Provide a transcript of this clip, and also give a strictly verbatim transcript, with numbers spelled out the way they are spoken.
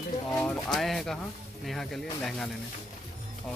और आए हैं कहाँ, नेहा के लिए लहंगा लेने। और।